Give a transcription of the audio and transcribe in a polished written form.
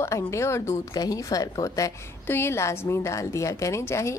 अंडे और दूध का ही फ़र्क होता है, तो ये लाजमी डाल दिया करें, चाहे।